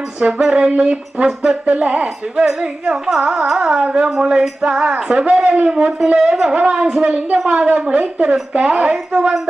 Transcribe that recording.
செவ்வரளி புஷ்பத்துல சிவலிங்கமாக முளைத்தார். செவ்வரளி மூட்டிலே பகவான் சிவலிங்கமாக முளைத்திருக்க அழைத்து வந்த.